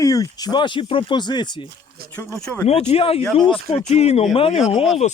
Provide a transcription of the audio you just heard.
Ваші пропозиції. Ну, чого ви Ну от я кричите? йду до вас кричу. Ні, спокійно, у мене я до вас голос.